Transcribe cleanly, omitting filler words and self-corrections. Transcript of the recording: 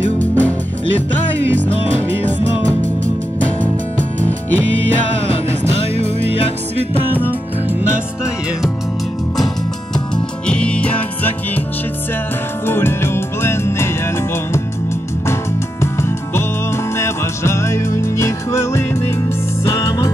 Літаю і знов, і знов. І я не знаю, як світанок настає, і як закінчиться улюблений альбом, бо не бажаю ні хвилини.